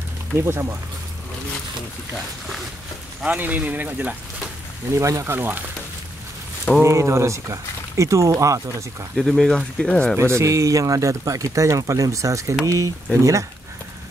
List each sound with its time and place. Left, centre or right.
0.4 s speech: right
3.3 s speech: right
4.9 s speech: right
6.8 s speech: right
9.1 s speech: centre
10.1 s speech: right